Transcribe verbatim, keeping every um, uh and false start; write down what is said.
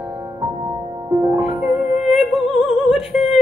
He bowed.